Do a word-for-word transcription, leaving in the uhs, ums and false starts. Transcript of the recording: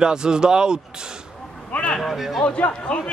Biraz hızlı out.